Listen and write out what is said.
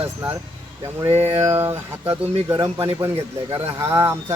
असणार, त्यामुळे हातातून मी गरम पाणी पण घेतलं आहे, कारण हा आमचा.